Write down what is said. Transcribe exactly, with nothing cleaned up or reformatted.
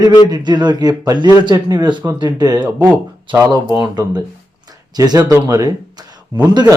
వేడి ఇడ్లీలోకి పల్లీల చట్నీ వేసుకొని తింటే అబ్బో చాలా బాగుంటుంది. చేసేద్దాం మరి. ముందుగా.